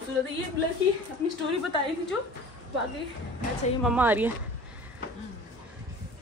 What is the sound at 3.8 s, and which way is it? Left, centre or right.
Speech, centre.